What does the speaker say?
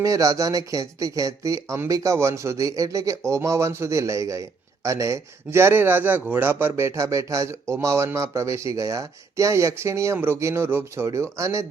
રાજાને ખેંચતી ખેંચતી અંબિકા વન સુધી, એટલે કે ઓમાવન સુધી લઈ ગઈ. અને જ્યારે રાજા ઘોડા પર બેઠા બેઠા જ ઓમાવનમાં પ્રવેશી ગયા, ત્યાં યક્ષિણીએ મૃગીનું રૂપ છોડ્યું અને